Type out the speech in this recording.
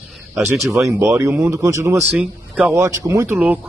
A gente vai embora e o mundo continua assim, caótico, muito louco.